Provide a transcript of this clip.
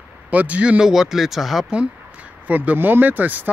But do you know what later happened? From the moment I